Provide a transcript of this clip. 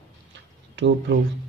To prove.